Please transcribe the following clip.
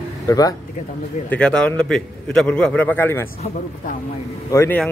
Berapa? 3 tahun lebih lah. 3 tahun lebih. Sudah berbuah berapa kali, Mas? Oh, baru pertama ini. Oh, ini yang